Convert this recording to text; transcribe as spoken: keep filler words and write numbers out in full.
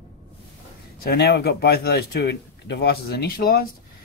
So now we've got both of those two devices initialized.